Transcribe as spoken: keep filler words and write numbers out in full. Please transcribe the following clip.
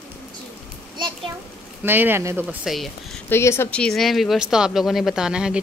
लेके आओ। नहीं, रहने दो, बस सही है। तो ये सब चीज़ें हैं व्यूअर्स, तो आप लोगों ने बताना है कि।